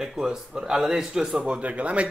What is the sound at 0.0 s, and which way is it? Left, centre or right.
A man's voice, centre.